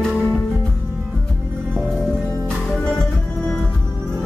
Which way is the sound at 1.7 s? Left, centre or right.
Centre.